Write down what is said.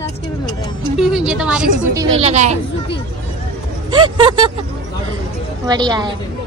के भी मिल रहे हैं। ये तुम्हारी स्कूटी में लगा है। बढ़िया है।